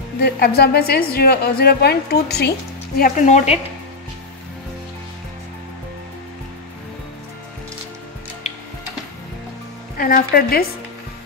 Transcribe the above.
The absorbance is 0.23. We have to note it. And after this,